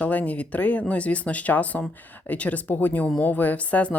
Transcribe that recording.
Шалені вітри, ну і, звісно, з часом і через погодні умови все.